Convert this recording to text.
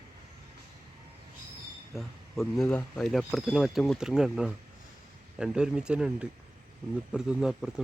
ഒന്നിതാ അതിലപ്പുറത്തന്നെ മറ്റും കുത്തിറങ്ങ കണ്ടോ, രണ്ടും ഒരുമിച്ച് തന്നെ ഉണ്ട്. ഒന്നിപ്പുറത്തൊന്നും അപ്പുറത്തും.